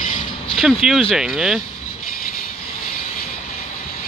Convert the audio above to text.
It's confusing, eh?